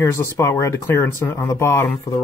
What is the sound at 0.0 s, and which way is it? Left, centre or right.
Speech, left.